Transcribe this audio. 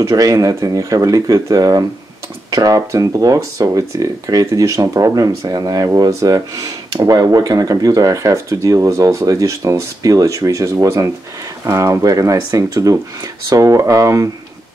Drain it and you have a liquid trapped in blocks, so it creates additional problems. And I was, while working on a computer, I have to deal with also additional spillage, which wasn't a very nice thing to do. So.